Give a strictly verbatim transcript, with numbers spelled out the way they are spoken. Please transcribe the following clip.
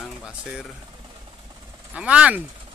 Pasir. Aman.